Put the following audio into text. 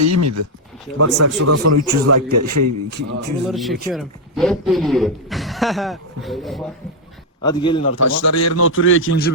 İyi miydi? Bak Sakso'dan sonra 300 like 200 Buraları çekiyorum. Hadi gelin arkama. Taşlar yerine oturuyor ikinci.